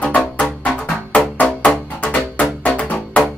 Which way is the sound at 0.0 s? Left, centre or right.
Left.